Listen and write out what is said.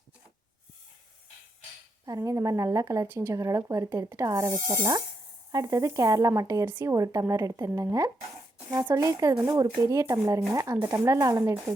பாருங்கள், இந்த மாதிரி நல்லா கலர் சேஞ்ச் ஆகிற அளவுக்கு வறுத்து எடுத்துகிட்டு ஆற வச்சிடலாம். அடுத்தது கேரளா மட்டை அரிசி ஒரு டம்ளர் எடுத்துருந்தேங்க. நான் சொல்லியிருக்கிறது வந்து ஒரு பெரிய டம்ளருங்க. அந்த டம்ளரில் அளந்து எடுத்தது.